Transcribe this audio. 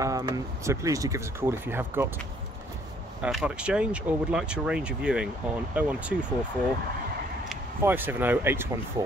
So please do give us a call if you have got a part exchange or would like to arrange a viewing on 01244 570 814.